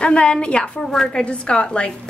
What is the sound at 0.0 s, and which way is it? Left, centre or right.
A woman's voice, left.